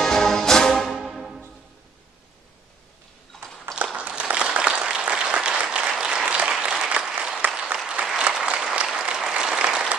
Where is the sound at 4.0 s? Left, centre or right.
Right.